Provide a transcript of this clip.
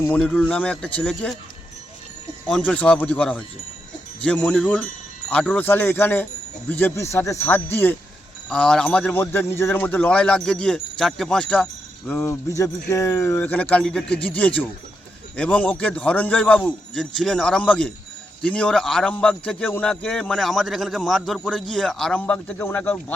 মনিরুল নামে একটা ছেলেকে অঞ্চল সভাপতি করা হয়েছে। যে মনিরুল 18 সালে এখানে বিজেপির সাথে সাথ দিয়ে আর আমাদের মধ্যে নিজেদের মধ্যে লড়াই লাগিয়ে দিয়ে 4টে 5টা বিজেপিকে এখানে ক্যান্ডিডেটকে জিতিয়েছে ও। এবং ওকে ধনঞ্জয় বাবু যে ছিলেন আরামবাগে, তিনি ওর আরামবাগ থেকে ওনাকে মানে আমাদের এখানকে মারধর করে গিয়ে আরামবাগ থেকে ওনাকে।